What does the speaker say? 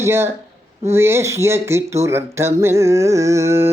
వేశ్యకితురర్థమిల్.